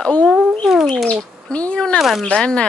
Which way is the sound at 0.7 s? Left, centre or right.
Centre.